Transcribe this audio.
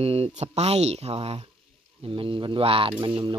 สไปซ์เขาอะ ให้มันหวานๆ มันนุ่